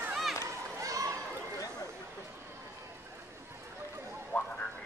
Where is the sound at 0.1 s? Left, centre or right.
Centre.